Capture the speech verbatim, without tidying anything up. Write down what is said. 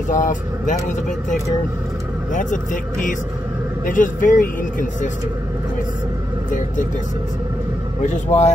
Off. That one's a bit thicker. That's a thick piece. They're just very inconsistent with their thicknesses, which is why.